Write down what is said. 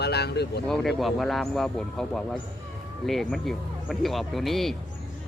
ว่าล่างหรือบน บ่ได้บอกว่าลางว่าบนเขาบอกว่าเลขมันที่ออกตัวนี้